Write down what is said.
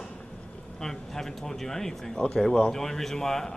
I haven't told you anything. Okay, well. The only reason why